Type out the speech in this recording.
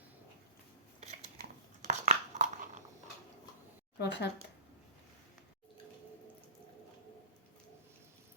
প্রসাদ।